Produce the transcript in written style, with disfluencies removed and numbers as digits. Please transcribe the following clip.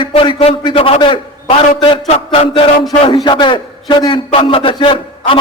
পরিকল্পিতভাবে ভারতের চক্রান্তের অংশ হিসাবে সেদিন বাংলাদেশের।